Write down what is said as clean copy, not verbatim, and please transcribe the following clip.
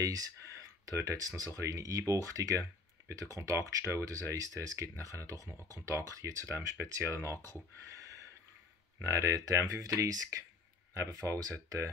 Dort hat es noch so kleine Einbuchtungen bei den Kontaktstellen, das heisst, es gibt nachher doch noch einen Kontakt hier zu diesem speziellen Akku. Dann TM35, ebenfalls hat